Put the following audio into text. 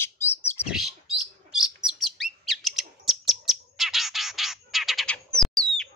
(no speech)